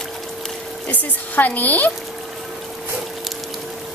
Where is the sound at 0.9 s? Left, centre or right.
Left.